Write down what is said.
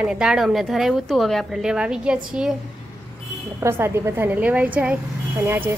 અને દાડમને ધરાવ્યું હતું, હવે આપણે લેવા આવી ગયા છીએ. પ્રસાદી બધાને લેવાઈ જાય. અને આજે